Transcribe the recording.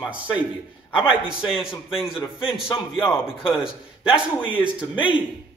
My Savior. I might be saying some things that offend some of y'all because that's who he is to me.